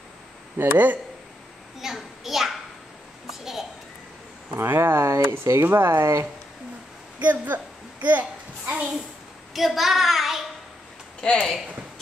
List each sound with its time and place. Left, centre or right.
0.6 s speech: right
1.8 s a sound: centre
4.6 s speech: right
7.2 s a child's voice: right
9.5 s child singing: centre
11.1 s speech: centre